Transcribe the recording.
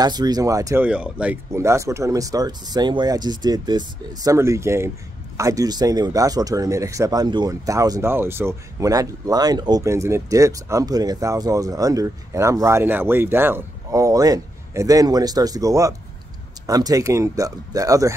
That's the reason why I tell y'all, like, when basketball tournament starts, the same way I just did this summer league game, I do the same thing with basketball tournament, except I'm doing $1,000. So when that line opens and it dips, I'm putting $1,000 and under, and I'm riding that wave down all in. And then when it starts to go up, I'm taking the other.